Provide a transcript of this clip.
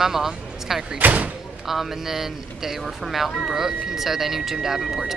My mom. It's kind of creepy. And then they were from Mountain Brook, and so they knew Jim Davenport's.